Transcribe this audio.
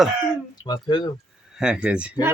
ভাত খেয়েছো? হ্যাঁ, খেয়েছি।